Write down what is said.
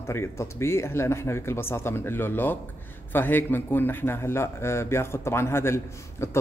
طريق التطبيق. هلا نحن بكل بساطة بنقول له lock، فهيك بنكون نحن هلا بياخذ طبعا هذا.